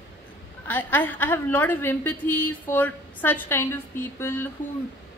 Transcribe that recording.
I have a lot of empathy for such kind of people who